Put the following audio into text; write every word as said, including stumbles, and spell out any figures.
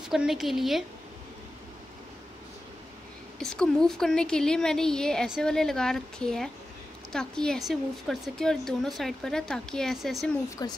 करने के लिए इसको मूव करने के लिए मैंने ये ऐसे वाले लगा रखे हैं ताकि ऐसे मूव कर सके, और दोनों साइड पर है ताकि ऐसे ऐसे मूव कर सके।